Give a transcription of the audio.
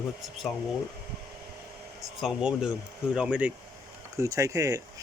12 โวลต์ 12 โวลต์เหมือนเดิม คือเราไม่ได้ คือใช้แค่